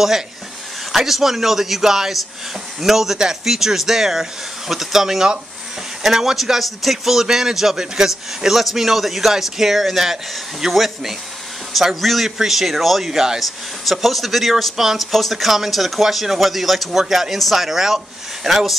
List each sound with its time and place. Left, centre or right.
0.9 s speech: centre